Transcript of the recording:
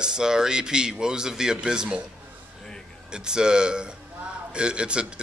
Our EP, Woes of the Abysmal. There you go. It's a